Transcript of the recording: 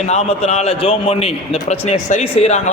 நாமத்தினால ஜெபம் பண்ணி இந்த பிரச்சனையை சரி செய்கிறாங்களா?